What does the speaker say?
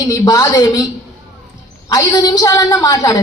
నీ బాధ ఏమి, 5 నిమిషాలన్నా మాట్లాడండి.